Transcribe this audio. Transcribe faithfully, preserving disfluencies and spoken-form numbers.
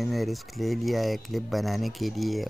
मैंने रिस्क ले लिया है क्लिप बनाने के लिए।